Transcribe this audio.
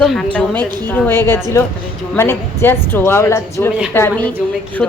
জমে ক্ষীর হয়ে গেছিলো, মানে জাস্ট ওয়াও লাগছিল। সেটা আমি।